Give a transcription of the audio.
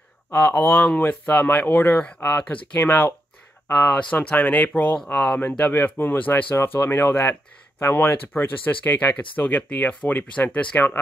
Along with my order, because it came out sometime in April, and WFBoom was nice enough to let me know that if I wanted to purchase this cake, I could still get the 40% discount.